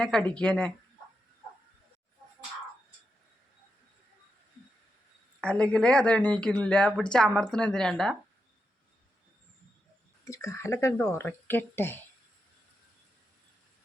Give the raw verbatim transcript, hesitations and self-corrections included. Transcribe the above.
കടിക്കേനെ. അല്ലെങ്കിൽ അത് എണീക്കുന്നില്ല. പിടിച്ച് അമർത്തണ എന്തിനാണ്ടാ? ഇത്തിരി കാലൊക്കെ അങ്ങട് ഉറക്കട്ടെ.